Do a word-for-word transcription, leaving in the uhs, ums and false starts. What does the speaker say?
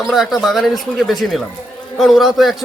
আমরা একটা বাগানের স্কুলকে বেছে নিলাম, কারণ ওরা তো।